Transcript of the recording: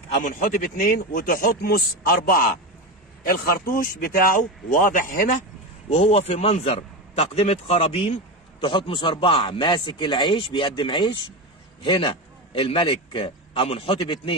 أمنحتب 2 وتحتمس 4. الخرطوش بتاعه واضح هنا وهو في منظر تقدمة قرابين. تحتمس 4 ماسك العيش بيقدم عيش. هنا الملك أمنحتب 2.